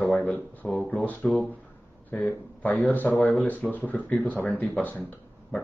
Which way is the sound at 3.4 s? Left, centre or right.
Left.